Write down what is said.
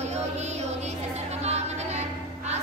योगी योगी च सर्वकामदः.